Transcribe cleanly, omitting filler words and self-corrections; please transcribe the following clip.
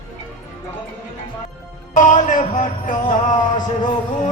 Bhatt Das Raghu.